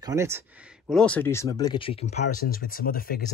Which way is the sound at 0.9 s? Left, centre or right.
Centre.